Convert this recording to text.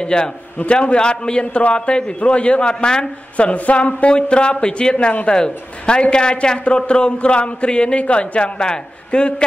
អញ្ចឹងវាអត់មានទ្រព្យទេ ពីព្រោះយើងអត់បានសន្សំពូជទ្រព្យពីជាតិហ្នឹងទៅ។ ហើយការចាស់ទ្រុឌទ្រោមក្រំគ្រានេះក៏អញ្ចឹងដែរ គឺ